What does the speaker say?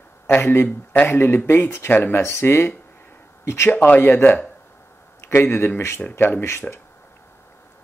Əhl-i Beyt kəlməsi iki ayədə qeyd edilmişdir, gəlmişdir.